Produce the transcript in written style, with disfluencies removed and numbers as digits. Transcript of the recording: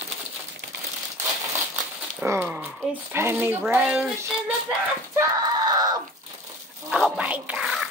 Oh, It's Penny Rose. In the bathtub. Oh my God.